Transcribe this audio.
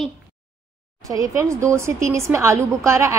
चलिए फ्रेंड्स, 2 से 3 इसमें आलू बुखारा।